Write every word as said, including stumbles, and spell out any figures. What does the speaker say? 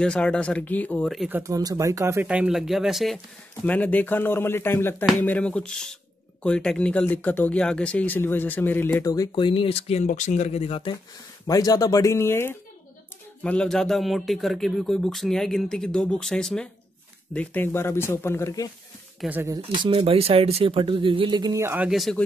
Sarda sir की और एकत्वम से। भाई काफ़ी टाइम लग गया, वैसे मैंने देखा नॉर्मली टाइम लगता नहीं, मेरे में कुछ कोई टेक्निकल दिक्कत होगी आगे से, इसलिए वजह से मेरी लेट हो गई। कोई नहीं, इसकी अनबॉक्सिंग करके दिखाते हैं। भाई ज़्यादा बड़ी नहीं है ये, मतलब ज़्यादा मोटी करके भी कोई बुक्स नहीं आई, गिनती की दो बुक्स हैं इसमें। देखते हैं एक बार अभी इसे ओपन करके कैसा कैसा। इसमें भाई साइड से फट गई, लेकिन ये आगे से कोई।